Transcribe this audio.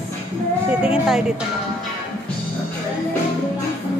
Titingin tayo dito na.